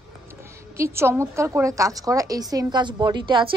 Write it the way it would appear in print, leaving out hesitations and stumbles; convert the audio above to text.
কি চমৎকার করে কাজ করা, এই সেম কাজ বডিতে আছে।